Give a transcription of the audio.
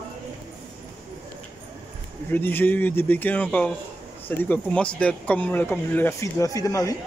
Je dis, j'ai eu des béquins, c'est-à-dire que pour moi, c'était comme la fille de ma vie.